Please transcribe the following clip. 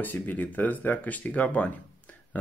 Posibilități de a câștiga bani.